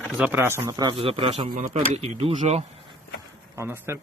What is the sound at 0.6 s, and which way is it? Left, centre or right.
Speech, right.